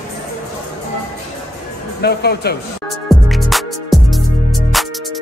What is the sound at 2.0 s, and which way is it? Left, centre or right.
Speech, left.